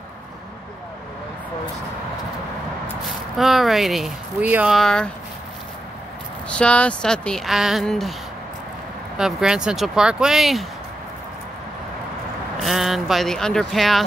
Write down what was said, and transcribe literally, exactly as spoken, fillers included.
Alrighty, we are just at the end of Grand Central Parkway and by the underpass.